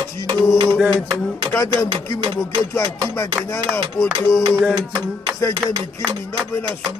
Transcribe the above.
Chino. Quatrième crime, Boketshu akima, kenya na poto. Cinquième crime, nga mpe na.